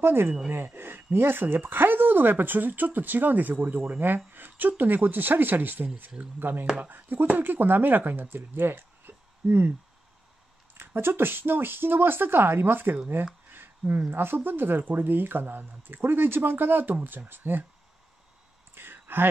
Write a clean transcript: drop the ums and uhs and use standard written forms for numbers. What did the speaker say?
パネルのね、見やすさで、やっぱ解像度がやっぱちょっと違うんですよ、これとこれね。ちょっとね、こっちシャリシャリしてるんですよ、画面が。で、こちら結構滑らかになってるんで、うん。まあ、ちょっと引き伸ばした感ありますけどね。うん、遊ぶんだったらこれでいいかな、なんて。これが一番かなと思っちゃいましたね。はい。